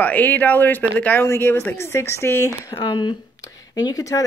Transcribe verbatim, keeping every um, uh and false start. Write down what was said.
About eighty dollars, but the guy only gave us like sixty. Um, and you could tell.